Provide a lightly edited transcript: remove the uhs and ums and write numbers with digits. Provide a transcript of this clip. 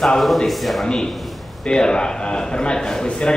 Restauro dei serramenti per permettere a questi ragazzi.